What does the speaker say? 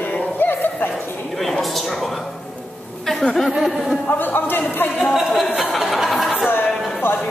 Yeah, good, thank you. You know, you lost the strap on that. I'm doing the painting afterwards, so I thought I'd be